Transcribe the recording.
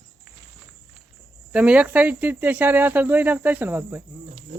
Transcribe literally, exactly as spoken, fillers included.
તમે એક સાઈડથી તે સારે આસળ દોઈ નાખતા હશો ને વાઘભાઈ?